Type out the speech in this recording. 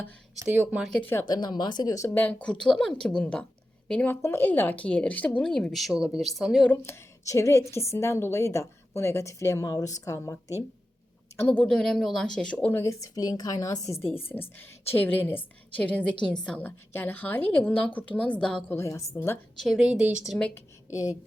İşte yok market fiyatlarından bahsediyorsa ben kurtulamam ki bundan. Benim aklıma illaki gelir. İşte bunun gibi bir şey olabilir sanıyorum. Çevre etkisinden dolayı da bu negatifliğe maruz kalmak diyeyim. Ama burada önemli olan şey şu, o negatifliğin kaynağı siz değilsiniz. Çevreniz, çevrenizdeki insanlar. Yani haliyle bundan kurtulmanız daha kolay aslında. Çevreyi değiştirmek.